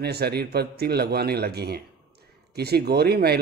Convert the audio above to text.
अपने शरीर पर तिल लगवाने लगी हैं। किसी गोरी महिला।